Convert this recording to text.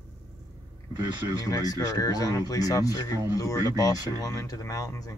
New This is the latest Mexico, Arizona world news police officer who from the lured a Boston BBC. woman to the mountains and